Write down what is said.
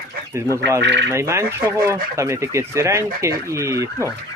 Візьму, зважу найменшого, там є таке сіреньке і, ну,